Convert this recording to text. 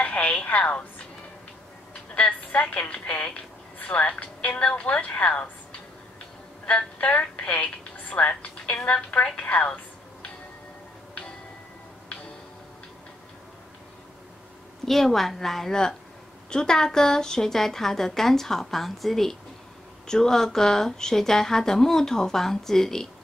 Hay house. The second pig slept in the wood house. The third pig slept in the brick house. 夜晚来了，猪大哥睡在他的干草房子里，猪二哥睡在他的木头房子里。